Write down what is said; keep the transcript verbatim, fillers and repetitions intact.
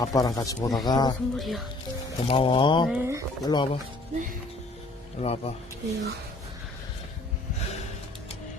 아빠랑 같이 보다가. 선물이야. 고마워. 네. 일로 와봐. 일로 와봐. 왜요?